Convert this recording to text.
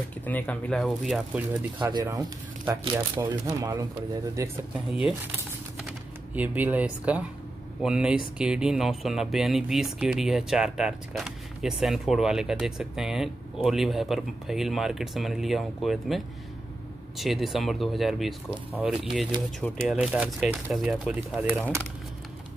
कितने का मिला है वो भी आपको जो है दिखा दे रहा हूँ ताकि आपको जो है मालूम पड़ जाए। तो देख सकते हैं ये बिल है इसका 19 KD 990, यानी 20 KD है 4 टार्च का। ये सैनफोर्ड वाले का देख सकते हैं, ओलिव हाइपर फहील मार्केट से मैंने लिया हूँ कुवैत में 6 दिसंबर 2020 को। और ये जो है छोटे वाले टार्च का, इसका भी आपको दिखा दे रहा हूँ।